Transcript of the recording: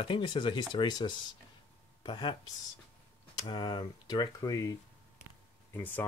I think this is a hysteresis, perhaps directly inside.